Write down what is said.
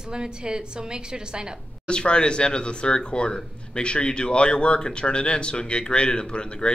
Limited, so make sure to sign up. This Friday is the end of the third quarter. Make sure you do all your work and turn it in so it can get graded and put in the grade.